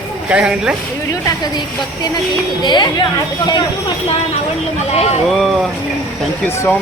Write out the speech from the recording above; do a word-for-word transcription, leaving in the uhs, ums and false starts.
काय सांगितलं? व्हिडिओ टाकत एक बघते ना ती तुझे. Thank you म्हटलं आणि आवडलं मला. हो, thank you so.